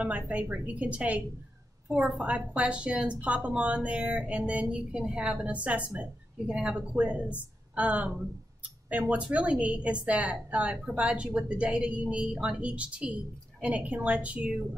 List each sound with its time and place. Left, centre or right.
0.0 s a woman's voice: centre